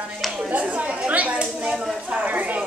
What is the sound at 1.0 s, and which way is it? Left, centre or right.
Speech, right.